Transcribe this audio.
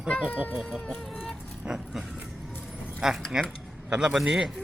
อ่ะ งั้นสำหรับวันนี้